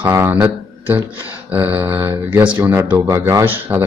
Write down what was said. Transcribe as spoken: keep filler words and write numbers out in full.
خانة ال gestionnaire de bagages. هذا.